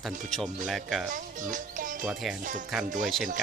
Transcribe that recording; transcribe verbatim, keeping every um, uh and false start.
ท่านผู้ชมและก็ ตัวแทนทุกท่านด้วยเช่นกัน